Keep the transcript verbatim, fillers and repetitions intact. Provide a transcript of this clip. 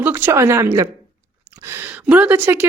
Oldukça önemli. Burada çekirdek